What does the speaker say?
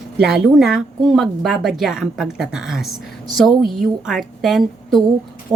Lalo na kung magbabadya ang pagtataas. So, you are tend to